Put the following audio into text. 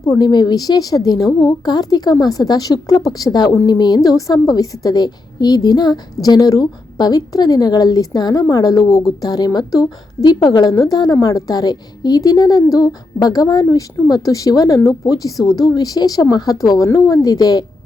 ಪೂರ್ಣಿಮೆ ವಿಶೇಷ ದಿನವು ಕಾರ್ತಿಕ ಮಾಸದ ಶುಕ್ಲ ಪಕ್ಷದ ಹುಣ್ಣಿಮೆಯೆಂದು ಸಂಭವಿಸುತ್ತದೆ. ಈ ದಿನ ಜನರು ಪವಿತ್ರ ದಿನಗಳಲ್ಲಿ ಸ್ನಾನ ಮಾಡಲು ಹೋಗುತ್ತಾರೆ ಮತ್ತು ದೀಪಗಳನ್ನು ದಾನ ಮಾಡುತ್ತಾರೆ. ಈ ದಿನದಂದು ಭಗವಾನ್ ವಿಷ್ಣು ಮತ್ತು ಶಿವನನ್ನು ಪೂಜಿಸುವುದು ವಿಶೇಷ ಮಹತ್ವವನ್ನು ಹೊಂದಿದೆ.